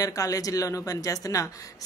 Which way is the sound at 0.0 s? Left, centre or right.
Left.